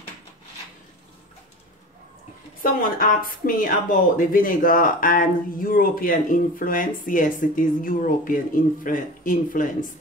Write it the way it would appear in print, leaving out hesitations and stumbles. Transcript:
Someone asked me about the vinegar and European influence. Yes, it is European influence.